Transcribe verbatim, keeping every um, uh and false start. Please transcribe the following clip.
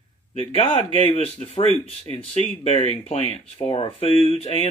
That God gave us the fruits and seed-bearing plants for our foods and